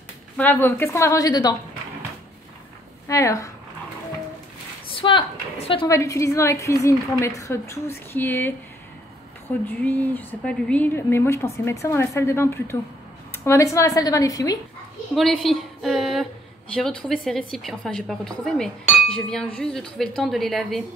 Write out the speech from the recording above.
Bravo, qu'est-ce qu'on va ranger dedans? Alors, soit on va l'utiliser dans la cuisine pour mettre tout ce qui est produit, je sais pas, l'huile. Mais moi, je pensais mettre ça dans la salle de bain plutôt. On va mettre ça dans la salle de bain, les filles, oui? Bon, les filles, j'ai retrouvé ces récipients. Enfin, j'ai pas retrouvé, mais je viens juste de trouver le temps de les laver.